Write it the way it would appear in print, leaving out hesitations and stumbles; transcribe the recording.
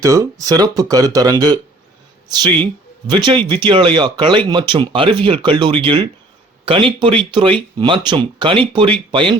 சிறப்பு கருத்தரங்கு. ஸ்ரீ விஜய் வித்யாலயா கலை மற்றும் அறிவியல் கல்லூரியில் கணிப்பொறித்துறை மற்றும் கணிப்பொறி பயன்.